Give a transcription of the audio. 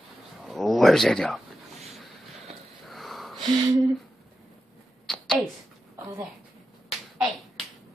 Where's that dog? Ace, over there. Hey.